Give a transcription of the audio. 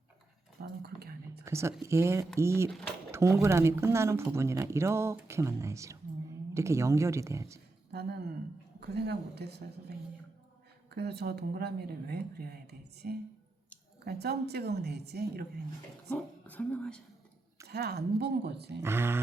나는 그렇게 안 했잖아. 그래서 얘 이 동그라미 끝나는 부분이랑 이렇게 만나야지. 이렇게 연결이 돼야지. 나는 그 생각 못했어요, 선생님. 그래서 저 동그라미를 왜 그려야 되지? 그냥 점 찍으면 되지? 이렇게 생각했지. 어? 설명하셨는데. 잘 안 본 거지. 아.